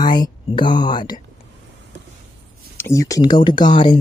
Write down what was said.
God. You can go to God and